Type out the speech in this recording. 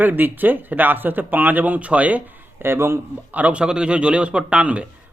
দিচ্ছে, সেটা আস্তে আস্তে 5 এবং 6-এ এবং আরব সাগর থেকে কিছু জলীয় বাষ্প টানবে।